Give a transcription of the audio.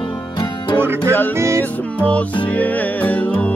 porque al mismo cielo.